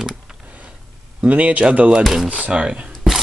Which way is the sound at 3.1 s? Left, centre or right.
Centre.